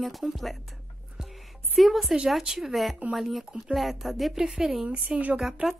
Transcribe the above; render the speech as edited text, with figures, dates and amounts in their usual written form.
Completa. Se você já tiver uma linha completa, dê preferência em jogar para